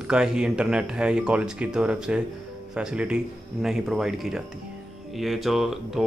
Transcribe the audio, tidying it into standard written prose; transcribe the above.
का ही इंटरनेट है, ये कॉलेज की तरफ से फैसिलिटी नहीं प्रोवाइड की जाती। ये जो दो।